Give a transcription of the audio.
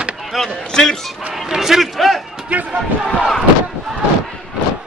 Έλα εδώ. Σύλληψη. Σύλληψη.